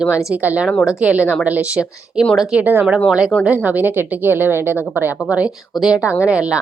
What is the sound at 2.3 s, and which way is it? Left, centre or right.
Speech, centre.